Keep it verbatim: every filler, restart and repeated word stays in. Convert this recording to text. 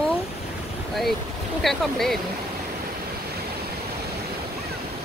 Like, who can complain?